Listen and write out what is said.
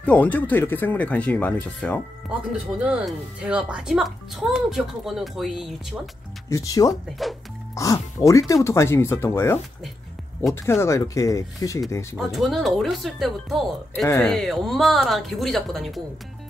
그 언제부터 이렇게 생물에 관심이 많으셨어요? 아, 근데 저는 제가 마지막 처음 기억한 거는 거의 유치원? 유치원? 네. 아, 어릴 때부터 관심이 있었던 거예요? 네. 어떻게 하다가 이렇게 키우시게 되신 거죠? 아, 저는 어렸을 때부터 애초에 엄마랑 개구리 잡고 다니고.